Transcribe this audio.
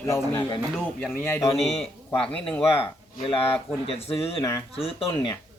เรามีลูกอย่างนี้ให้ดู ตอนนี้ขวากนิดนึงว่าเวลาคนจะซื้อนะซื้อต้นเนี่ย